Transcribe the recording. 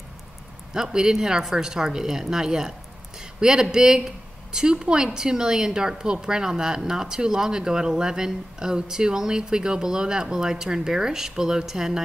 Oh, we didn't hit our first target yet. Not yet. We had a big 2.2 million dark pool print on that not too long ago at 11:02. Only if we go below that will I turn bearish, below 10.9.